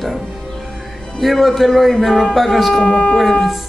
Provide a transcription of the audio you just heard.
Llévatelo y me lo pagas como puedes.